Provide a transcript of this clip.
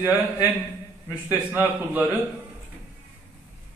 En müstesna kulları.